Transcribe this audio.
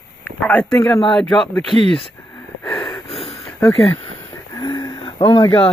I think I might have dropped the keys. Okay. Oh my gosh.